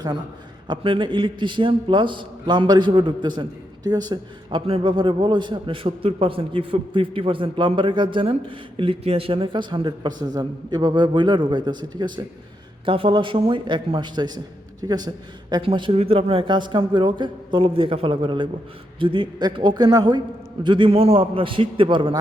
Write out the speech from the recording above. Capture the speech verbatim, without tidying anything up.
খানা। আপনি electrician plus plumber হিসেবে ঢুকতেছেন, ঠিক আছে? আপনার ব্যাপারে বলা হয়েছে আপনি সত্তর পার্সেন্ট কি ফিফটি পার্সেন্ট প্লাম্বারের কাজ জানেন, ইলেকট্রিশিয়ানের কাজ হান্ড্রেড পার্সেন্ট জানেন, এভাবে বইলা ঢুকাইতেছে, ঠিক আছে? কাফালার সময় এক মাস চাইছে, ঠিক আছে? এক মাসের ভিতরে আপনার কাজ কাম করে ওকে তলব দিয়ে কাফালা করে লাগবো। যদি এক ওকে না হই, যদি মনে হয় আপনার শিখতে পারবেন।